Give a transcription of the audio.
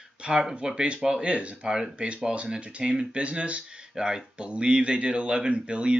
Part of what baseball is. Part of baseball is an entertainment business. I believe they did $11 billion.